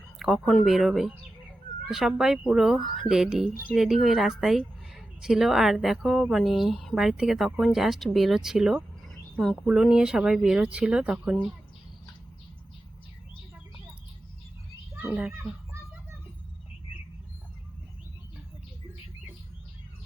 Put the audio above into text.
কখন বেরোবে। সবাই পুরো রেডি রেডি হয়ে রাস্তায় ছিল। আর দেখো মানে বাড়ি থেকে তখন জাস্ট বেরোচ্ছিল, কুলো নিয়ে সবাই বেরোচ্ছিল তখনই। দেখো।